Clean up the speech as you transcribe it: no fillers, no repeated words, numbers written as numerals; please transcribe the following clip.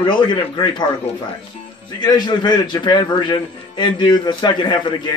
We go look at the great particle effects. So you can actually play the Japan version and do the second half of the game.